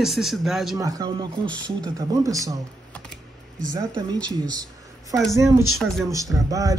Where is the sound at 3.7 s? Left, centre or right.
Centre.